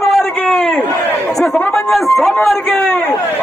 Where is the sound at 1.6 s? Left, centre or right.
Centre.